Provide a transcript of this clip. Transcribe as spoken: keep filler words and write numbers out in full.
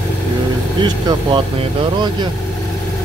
ю эс би-шка, платные дороги.